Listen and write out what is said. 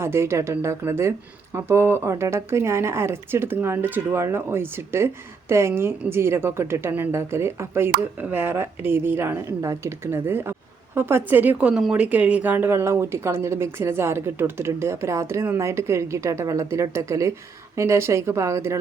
ആദ്യമായിട്ടാണ് ഉണ്ടാക്കുന്നത്. അപ്പോൾ ഒടടക്ക് ഞാൻ അരച്ചെടുത്തുങ്ങാണ്ട് ചുടുവെള്ളം ഒഴിച്ചിട്ട് തേങ്ങയും ജീരകമൊക്കെ ഇട്ടിട്ടാണ് ഉണ്ടാക്കൽ. അപ്പോൾ ഇത് വേറെ രീതിയിലാണ് ഉണ്ടാക്കിയെടുക്കുന്നത്. അപ്പോൾ പച്ചരിയൊക്കെ ഒന്നും കൂടി കഴുകിക്കാണ്ട് വെള്ളം ഊറ്റിക്കളഞ്ഞിട്ട് മിക്സിന്റെ ജാറിൽ ഇട്ട് കൊടുത്തിട്ടുണ്ട്. അപ്പോൾ രാത്രി നന്നായിട്ട് കഴുകിയിട്ടാട്ടോ വെള്ളത്തിലിട്ടക്കൽ. അതിന്റെ ശേഷം അതിക്ക് പാകത്തിനുള്ള.